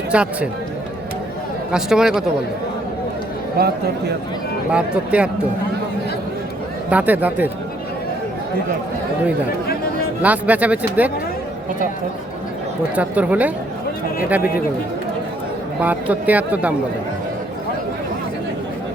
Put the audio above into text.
চাচ্ছেন। কাস্টমারে কত বলে? 72 73। 72 73। দাঁতের? দুই দাঁত। Last বেচাবেচির date? 75। 75 হলে এটা বিক্রি করবেন। 72 73 দাম বলে।